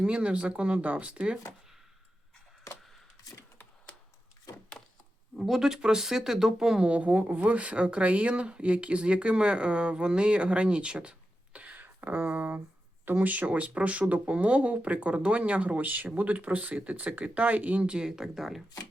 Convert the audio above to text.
Зміни в законодавстві. Будуть просити допомогу в країн, з якими вони граничать. Тому що ось прошу допомогу, прикордоння, гроші. Будуть просити. Це Китай, Індія і так далі.